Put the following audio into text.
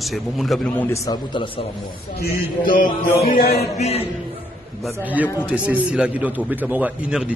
Bomonika bino monde esala, botala sala mwa. Kitoko. VIP. Babillet kutu esi esilaki, donc tobeta moko ya 1 heure.